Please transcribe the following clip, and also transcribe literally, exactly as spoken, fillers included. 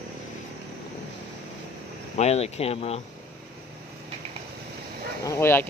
My other camera. That way I